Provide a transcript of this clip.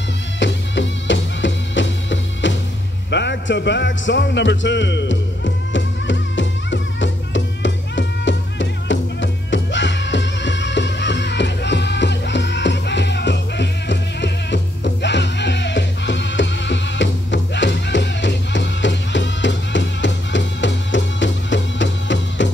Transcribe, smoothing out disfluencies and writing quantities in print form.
Back to back song number 2.